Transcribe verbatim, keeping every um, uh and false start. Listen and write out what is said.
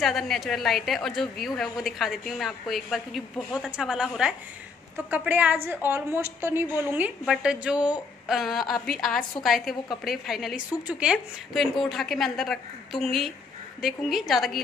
ज़्यादा natural light है। और जो व्यू है वो दिखा देती हूँ मैं आपको एक बार, क्योंकि बहुत अच्छा वाला हो रहा है। तो कपड़े आज ऑलमोस्ट तो नहीं बोलूँगी, बट जो अभी आज सुखाए थे वो कपड़े फाइनली सूख चुके हैं। तो इनको उठा के मैं अंदर रख दूँगी, देखूँगी ज़्यादा गीले।